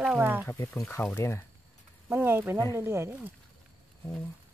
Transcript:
แล้วว่า นี่ครับ เห็ดเผิ้งเขาเด้นะ มันใหญ่ไปนำเรื่อยๆ เด้ โอ้